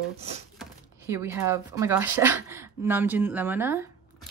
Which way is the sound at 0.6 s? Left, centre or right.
Centre.